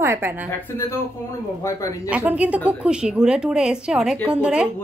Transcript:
ভয় পায় না, ভ্যাকসিনে তো কখনো ভয় পায় না। এখন কিন্তু খুব খুশি, ঘুরে টুরে এসছে অনেকক্ষণ ধরে।